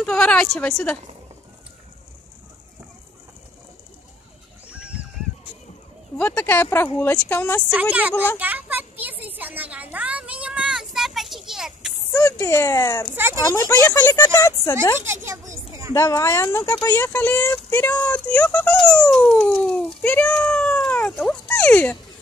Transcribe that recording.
Поворачивай сюда. Вот такая прогулочка у нас сегодня была. Подписывайся на канал Минимал, ставь пальчики. Супер! Смотри, а мы поехали кататься, да? Смотри, как я быстро. Давай, а ну-ка, поехали вперед! Ю-ху-ху! Вперед! Ух ты!